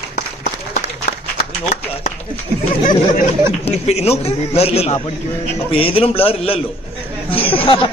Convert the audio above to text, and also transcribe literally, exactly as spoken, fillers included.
നോക്കുക, നോക്ക്, ബ്ലർ ഇല്ലല്ലോ. അപ്പൊ ഏതിലും ബ്ലർ ഇല്ലല്ലോ.